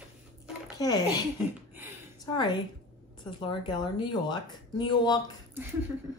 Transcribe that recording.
Okay. Sorry. It says Laura Geller, New York. New York.